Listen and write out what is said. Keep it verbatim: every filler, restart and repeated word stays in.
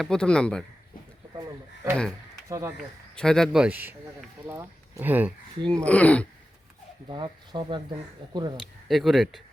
প্রথম নাম্বার। প্রথম নম্বর। হ্যাঁ। ছয় দাঁত বয়স। ছয় দাঁত বয়স। এই দেখেন তোলা, হ্যাঁ। শিং, মাথা, দাঁত সব একদম একুরে দাঁত। একুরেট।